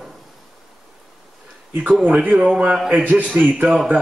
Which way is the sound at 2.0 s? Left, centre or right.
Right.